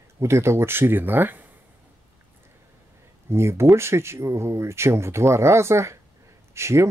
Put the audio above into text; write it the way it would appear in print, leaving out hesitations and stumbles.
Вот эта вот ширина не больше, чем в два раза, чем